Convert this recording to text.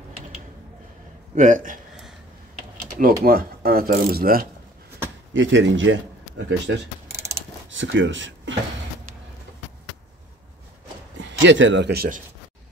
Ve lokma anahtarımızla yeterince arkadaşlar sıkıyoruz. Yeterli arkadaşlar.